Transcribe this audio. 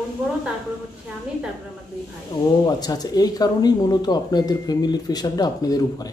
বোন বড়, তারপরে হচ্ছে আমি, তারপরে আমার দুই ভাই। ও আচ্ছা আচ্ছা, এই কারণেই মূলত আপনাদের ফ্যামিলির প্রেশারটা আপনাদের উপরে।